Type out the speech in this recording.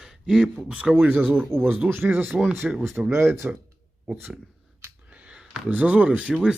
І пусковий зазор у воздушній заслонці виставляється оцим. Тобто зазори всі.